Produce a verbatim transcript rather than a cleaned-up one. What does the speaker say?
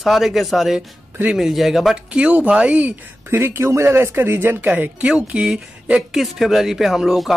सारे के सारे फ्री मिल जाएगा। बट क्यों भाई फ्री क्यों मिलेगा, इसका रीजन क्या है? क्योंकि इक्कीस फरवरी पे हम लोगों का।